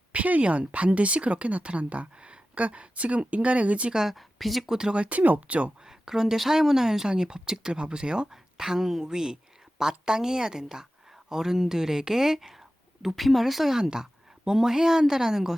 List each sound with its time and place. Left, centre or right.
0.1 s speech: right
4.1 s a woman's voice: centre
4.6 s speech: centre
4.9 s speech: right
5.2 s speech: right
5.8 s a woman's voice: centre